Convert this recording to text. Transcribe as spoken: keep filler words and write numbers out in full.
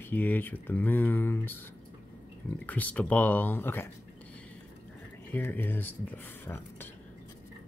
P H with the moons and the crystal ball. Okay. And here is the front.